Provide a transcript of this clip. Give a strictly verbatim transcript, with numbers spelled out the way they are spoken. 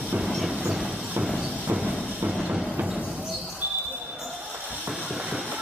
(no speech)